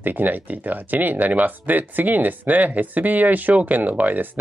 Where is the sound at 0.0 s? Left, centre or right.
Right.